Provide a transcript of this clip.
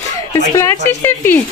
Îți place, Ștefi?